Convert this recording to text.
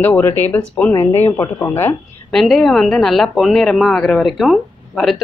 வந்து 1 table spoon வெந்தயம் போட்டுக்கோங்க. வெந்தயம் வந்து நல்லா பொன்னிறமாக ஆகிற வரைக்கும் வறுத்து.